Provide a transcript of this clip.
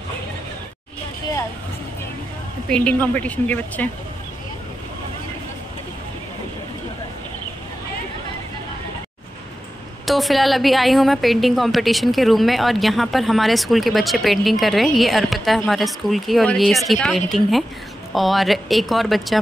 Painting competition के बच्चे। तो फ़िलहाल अभी आई हूँ मैं पेंटिंग कंपटीशन के रूम में और यहाँ पर हमारे स्कूल के बच्चे पेंटिंग कर रहे हैं। ये अर्पिता है हमारे स्कूल की और ये इसकी पेंटिंग है। और एक और बच्चा।